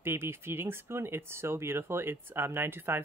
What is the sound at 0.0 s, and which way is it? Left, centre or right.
Speech, right.